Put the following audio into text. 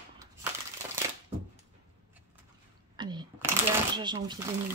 Allez, Vierge, janvier.